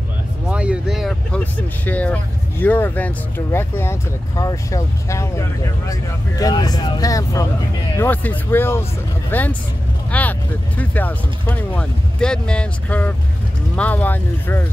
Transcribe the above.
While you're there, post and share your events directly onto the car show calendars. Again, this is Pam from Northeast Wheels Events at the 2021 Dead Man's Curve, Mahwah, New Jersey.